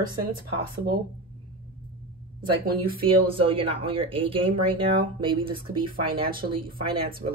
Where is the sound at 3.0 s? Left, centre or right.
Centre.